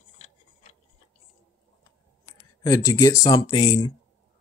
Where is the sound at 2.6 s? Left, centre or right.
Centre.